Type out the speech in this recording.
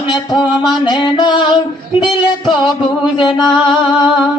তো মানে না, দিলে তো বুঝে না।